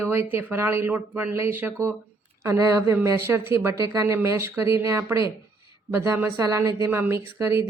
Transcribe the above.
હોય તે ફરાળી લોટ પણ લઈ શકો. અને હવે મેશરથી બટેકાને મેશ કરીને આપણે બધા મસાલાને તેમાં મિક્સ કરી.